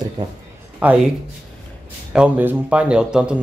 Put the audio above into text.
Aí é o mesmo painel, tanto